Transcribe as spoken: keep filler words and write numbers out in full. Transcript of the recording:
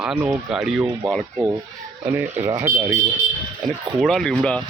વાહનો, ગાડીઓ, બાળકો અને રાહદારીઓ અને ખોડા લીમડા.